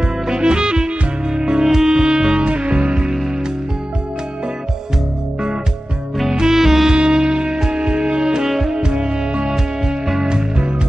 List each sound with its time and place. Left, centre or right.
0.3 s music: right
6.3 s music: centre
8.7 s music: right